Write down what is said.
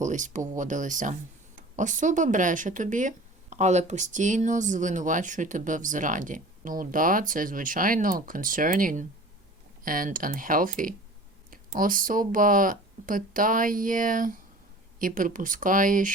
Колись поводилися. Особа бреше тобі, але постійно звинувачує тебе в зраді. Ну да, це, звичайно, concerning and unhealthy. Особа питає і припускає,